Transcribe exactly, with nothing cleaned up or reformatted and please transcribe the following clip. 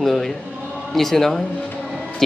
Người như sư nói.